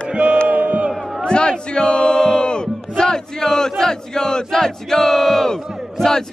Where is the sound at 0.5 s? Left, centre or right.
Right.